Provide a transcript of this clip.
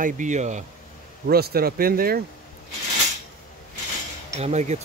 Might be rusted up in there. And I might get